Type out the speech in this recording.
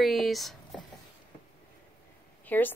Here's